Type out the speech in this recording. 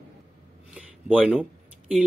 Bueno, y